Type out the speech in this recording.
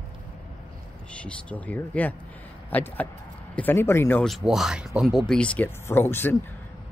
Is she still here? Yeah. If anybody knows why bumblebees get frozen,